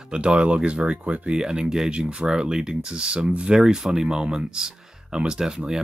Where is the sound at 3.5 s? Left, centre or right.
Centre.